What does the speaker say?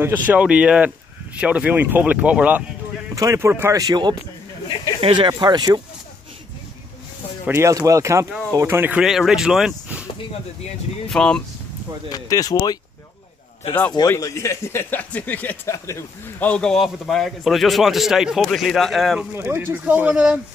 Just show the viewing public what we're at. We're trying to put a parachute up. Here's our parachute for the Eltwell camp, but we're trying to create a ridge line from this way to that way. Yeah, that's it. Get that out. I'll go off with the markets. But I just want to state publicly that Just call one of them.